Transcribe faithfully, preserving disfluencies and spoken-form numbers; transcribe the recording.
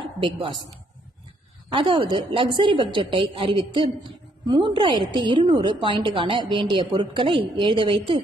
Big pass. அதாவது luxury பட்ஜெட்டை அறிவித்து மூன்றாயிரத்தி இருநூறு பாயிண்டுக்கான வேண்டிய பொருட்களை எழுத வைத்து.